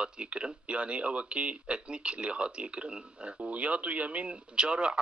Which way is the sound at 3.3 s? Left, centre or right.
Right.